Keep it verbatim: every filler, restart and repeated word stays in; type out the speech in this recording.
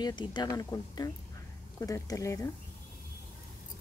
తీద్దాం అనుకుంటున్నా, కుదరట్లేదు.